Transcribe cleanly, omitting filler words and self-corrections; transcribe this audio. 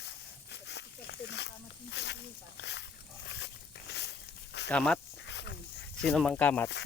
Kamat? Sino mang kamat?